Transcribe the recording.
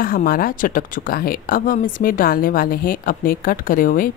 हमारा चटक चुका है। अब हम इसमें डालने वाले हैं अपने कट करे हुए।